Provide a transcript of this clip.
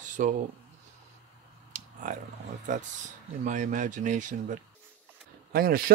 So I don't know if that's in my imagination, but I'm going to shut.